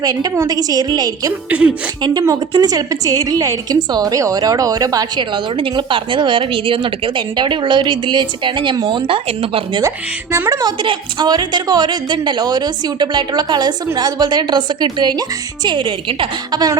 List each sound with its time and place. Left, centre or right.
0.0 s a woman's voice: right
1.5 s a woman's voice: centre
2.0 s a woman's voice: right
2.5 s a woman's voice: right
5.3 s a woman's voice: right
10.6 s a woman's voice: right
15.6 s a woman's voice: right